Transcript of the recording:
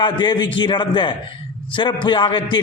தேவிக்கு நடந்த சிறப்பு யாகத்தில்.